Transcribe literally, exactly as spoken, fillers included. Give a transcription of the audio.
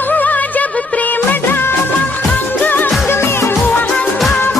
हुआ जब प्रेम ड्रामा, अंग अंग में हुआ हंगामा।